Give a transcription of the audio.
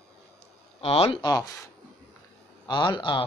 All off, all off.